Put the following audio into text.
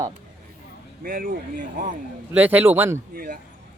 แม่ลูกนี่ห้อง เลยใช้ลูกมัน นี่ละ